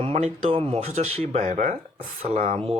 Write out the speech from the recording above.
সম্মানিত মৎস্যচাষী ভাইয়েরা, আসসালামু।